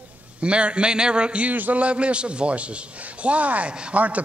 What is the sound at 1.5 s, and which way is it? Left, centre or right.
Speech, right.